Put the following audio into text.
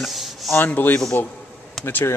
Unbelievable material.